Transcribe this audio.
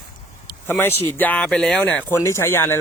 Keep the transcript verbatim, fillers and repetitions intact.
ทำไมฉีดยาไปแล้วเนี่ย คนที่ใช้ยาใน